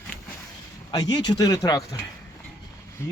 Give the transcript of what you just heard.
А є чотири трактори.